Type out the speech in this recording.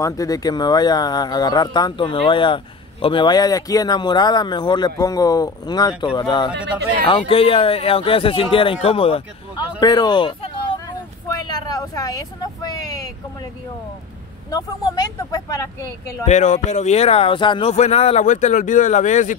Antes de que me vaya a agarrar tanto, me vaya de aquí enamorada, mejor le pongo un alto, ¿verdad? Aunque ella se sintiera incómoda. Pero eso no fue o sea, eso no fue, como le digo, no fue un momento pues para que lo Pero viera, o sea, no fue nada la vuelta del olvido de la vez. Y